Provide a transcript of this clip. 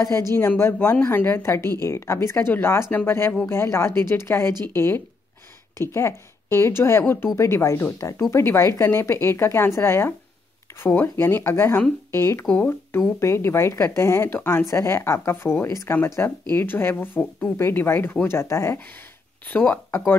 है जी नंबर 138। अब इसका जो लास्ट नंबर है वो क्या है, लास्ट डिजिट क्या है जी 8, ठीक है। 8 जो है वो 2 पे डिवाइड होता है। 2 पे डिवाइड करने पे 8 का क्या आंसर आया 4, यानी अगर हम 8 को 2 पे डिवाइड करते हैं तो आंसर है आपका 4। इसका मतलब 8 जो है वो 2 पे डिवाइड हो जाता है। So according